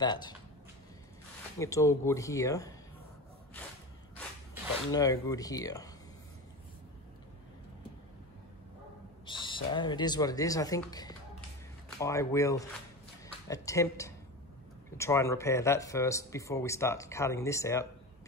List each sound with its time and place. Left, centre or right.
0.0 s speech: centre
1.6 s speech: centre
4.9 s speech: centre
9.2 s speech: centre